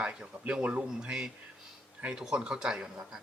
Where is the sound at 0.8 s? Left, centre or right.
Centre.